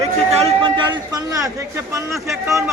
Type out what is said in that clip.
140, 45, 50, 150, 51.